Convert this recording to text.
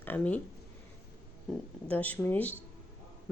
আমি 10 মিনিট।